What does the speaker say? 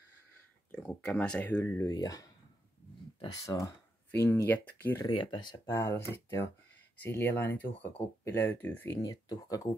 Joku kämäsen hylly ja tässä on Finnjet-kirja tässä päällä. Sitten on Silja Linen tuhkakuppi, löytyy Finnjet tuhkakuppi.